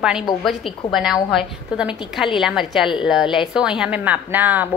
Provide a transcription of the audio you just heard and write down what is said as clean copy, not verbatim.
પાણી બહુ જ તીખું બનાવવું હોય તો તમે તીખા લીલા મરચાં લેશો. અહીંયા મેં માપના.